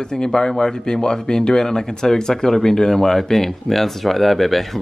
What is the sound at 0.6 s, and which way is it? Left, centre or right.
Speech, centre.